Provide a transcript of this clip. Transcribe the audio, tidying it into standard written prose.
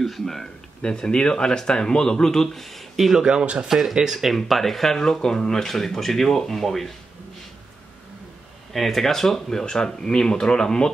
De encendido, ahora está en modo Bluetooth y lo que vamos a hacer es emparejarlo con nuestro dispositivo móvil. En este caso voy a usar mi Motorola Moto.